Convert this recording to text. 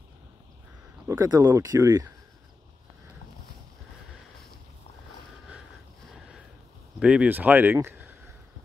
Look at the little cutie. Baby is hiding.